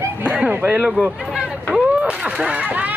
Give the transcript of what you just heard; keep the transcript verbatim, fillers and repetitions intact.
Pailog oh.